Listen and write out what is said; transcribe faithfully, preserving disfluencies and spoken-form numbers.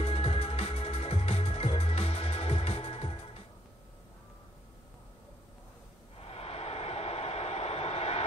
(no speech)